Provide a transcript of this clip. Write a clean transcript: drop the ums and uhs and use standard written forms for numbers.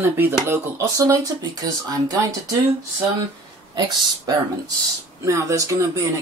Going to be the local oscillator because I'm going to do some experiments. Now there's going to be an